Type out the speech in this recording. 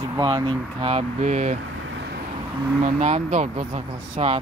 Inkább nem dolgozok a saját.